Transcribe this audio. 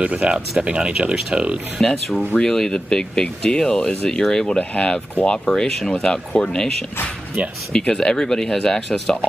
Without stepping on each other's toes. And that's really the big, big deal, is that you're able to have cooperation without coordination. Yes. Because everybody has access to